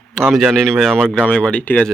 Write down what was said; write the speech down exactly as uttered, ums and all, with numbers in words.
আমি জানি না ভাই, আমার গ্রামে বাড়ি, ঠিক আছে।